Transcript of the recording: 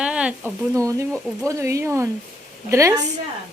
Abo, noni mo. Abo, ano iyon? Dress?